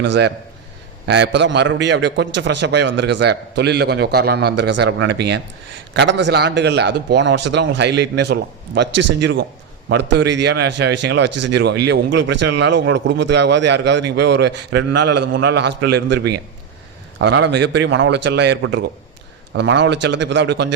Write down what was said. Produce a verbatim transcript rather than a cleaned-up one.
Sir, இப்போ தான் மறுபடியும் அப்படியே கொஞ்சம் ஃப்ரெஷ்ஷப் ஆகி வந்திருக்கேன் சார், தொழிலில் கொஞ்சம் உட்காரலான்னு வந்திருக்கேன் சார் அப்படின்னு நினைப்பீங்க. கடந்த சில ஆண்டுகளில், அது போன வருஷத்தில் உங்களுக்கு ஹைலைட்னே சொல்லலாம், வச்சு செஞ்சுருக்கோம். மருத்துவ ரீதியான விஷ- விஷயங்களை வச்சு செஞ்சுருக்கோம். இல்லையா உங்களுக்கு பிரச்சனை இல்லைனாலும் உங்களோட குடும்பத்துக்காகவாவது யாருக்காவது நீங்கள் போய் ஒரு ரெண்டு நாள் அல்லது மூணு நாள் ஹாஸ்பிட்டலில் இருந்திருப்பீங்க. அதனால் மிகப்பெரிய மன உளைச்சல்லாம் ஏற்பட்டிருக்கும். அந்த மன உளைச்சல்லேருந்து இப்போ தான் அப்படியே கொஞ்சம்.